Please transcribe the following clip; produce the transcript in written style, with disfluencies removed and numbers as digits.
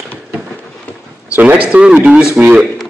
So next thing we do is we